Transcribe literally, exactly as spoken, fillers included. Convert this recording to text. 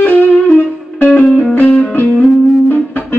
(no speech)